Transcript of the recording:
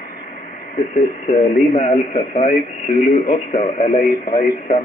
This is Lima Alpha 5 Zulu Oscar, LA 5.